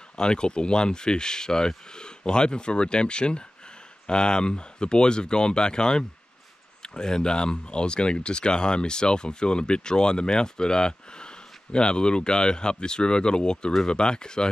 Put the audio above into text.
I only caught the one fish, so I'm hoping for redemption. The boys have gone back home, and I was going to just go home myself. I'm feeling a bit dry in the mouth, but I'm going to have a little go up this river. I've got to walk the river back, so.